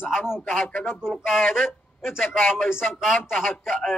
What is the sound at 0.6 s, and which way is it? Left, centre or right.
Speech, left.